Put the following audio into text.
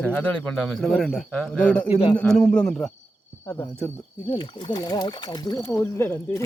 അത് കളിപ്പുണ്ടാ? ഇവിടെ വരണ്ട. നിന്റെ മുമ്പിൽ വന്നിട്ടാ ചെറുത്. ഇതല്ല, ഇതല്ല, അത് പോലില്ല. രണ്ട്.